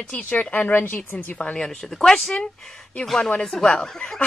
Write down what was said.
A t-shirt, and Ranjeet, since you finally understood the question, you've won one as well.